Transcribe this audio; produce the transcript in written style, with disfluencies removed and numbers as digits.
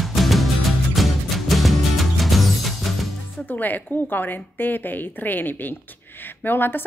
Tässä tulee kuukauden TPI-treenivinkki. Me ollaan tässä